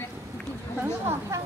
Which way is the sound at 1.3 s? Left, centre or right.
Right.